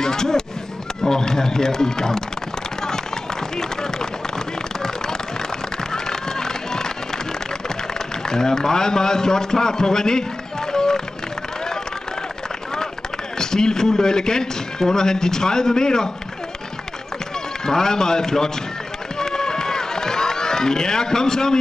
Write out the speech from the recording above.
2 og her i gang. Der er meget, meget flot fart på René. Stilfuldt og elegant runder han de 30 meter. Meget, meget flot. Ja, kom så.